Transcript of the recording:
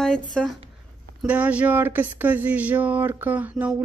Да, жарко, скажи, жарко. На.